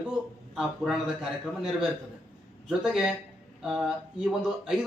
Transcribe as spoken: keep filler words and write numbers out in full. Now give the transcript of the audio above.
ಆ ಪುರಾಣದ ಕಾರ್ಯಕ್ರಮ ನೆರವೇರ್ತದೆ. ಜೊತೆಗೆ ಈ ಒಂದು ಐದು.